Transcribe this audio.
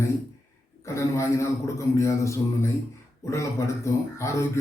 கடன் வாங்கினால் கொடுக்க முடியாத சூழ்நிலை, உடலை படுத்தும், ஆரோக்கியம்.